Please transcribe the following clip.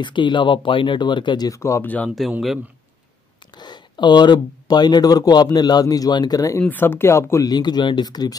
इसके अलावा पाई नेटवर्क है जिसको आप जानते होंगे, और पाई नेटवर्क को आपने लाजमी ज्वाइन करना है। इन सब के आपको लिंक जो है डिस्क्रिप्शन।